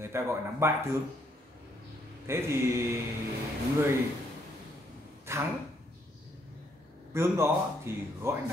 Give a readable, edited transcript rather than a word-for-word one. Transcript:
Người ta gọi là bại tướng. Thế thì người thắng tướng đó thì gọi là.